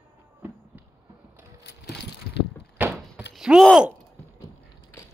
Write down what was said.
Swoop!